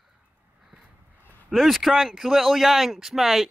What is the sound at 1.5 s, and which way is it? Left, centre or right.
Speech, centre.